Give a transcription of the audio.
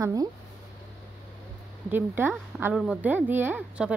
আমি ডিমটা আলুর মধ্যে দিয়ে চপের।